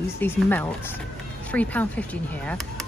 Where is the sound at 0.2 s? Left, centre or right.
Centre.